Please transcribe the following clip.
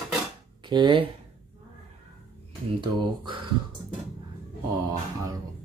Oke, untuk